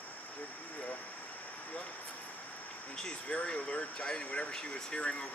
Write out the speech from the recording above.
Here you go. Yep. And she's very alert. I didn't, whatever she was hearing over.